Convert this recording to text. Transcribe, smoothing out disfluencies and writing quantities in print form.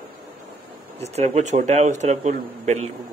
जिस तरफ को छोटा है उस तरफ को बेल।